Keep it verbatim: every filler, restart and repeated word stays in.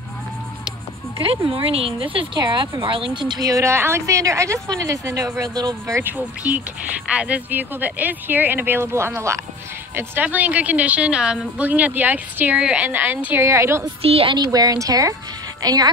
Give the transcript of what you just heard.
Good morning. This is Kara from Arlington Toyota. Alexander, I just wanted to send over a little virtual peek at this vehicle that is here and available on the lot. It's definitely in good condition. Um, looking at the exterior and the interior, I don't see any wear and tear. And you're